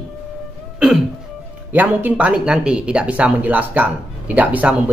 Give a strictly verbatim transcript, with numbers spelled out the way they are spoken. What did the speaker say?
Ya mungkin panik nanti, tidak bisa menjelaskan, tidak bisa memberi.